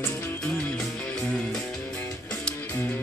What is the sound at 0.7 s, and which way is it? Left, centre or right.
Music, centre.